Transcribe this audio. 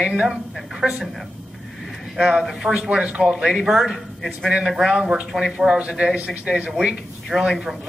Name them and christen them. The first one is called Ladybird. It's been in the ground, works 24 hours a day, 6 days a week. It's drilling from